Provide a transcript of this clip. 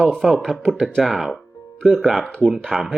าเฝ้าพระพุทธเจ้า เพื่อกราบทูลถามให้